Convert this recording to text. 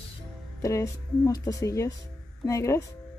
Tres mostacillas negras.